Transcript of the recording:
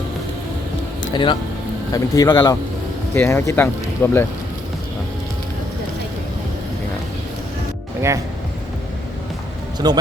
แค่นี้เนาะใครเป็นทีมแล้วกันเรา โอเคให้เขาคิดตังค์รวมเลย โอเคครับ เป็นไง สนุกไหม